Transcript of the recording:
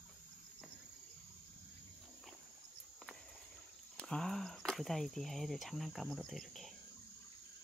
아, good idea. 애들 장난감으로도 이렇게.